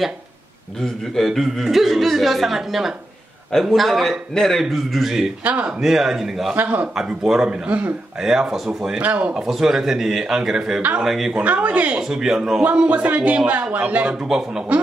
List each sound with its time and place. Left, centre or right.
1.1 s a man's voice: centre
5.4 s speech: right
5.7 s a man's voice: centre
6.5 s a man's voice: right
7.2 s speech: centre
8.2 s a man's voice: centre
9.0 s a man's voice: right
9.3 s a man's voice: centre
11.3 s speech: right
12.0 s a man's voice: centre
12.7 s speech: right